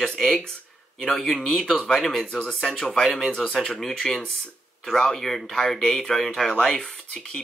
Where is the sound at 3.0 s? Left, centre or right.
Centre.